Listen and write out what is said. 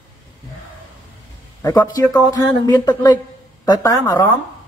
ហើយគាត់ព្យាករណ៍ថានឹងមានទឹកលិចទៅតាមអារម្មណ៍។